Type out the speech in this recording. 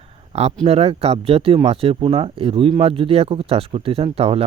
আপনারা কাপ জাতীয় মাছের পোনা, এই রুই মাছ যদি একক চাষ করতে চান তাহলে।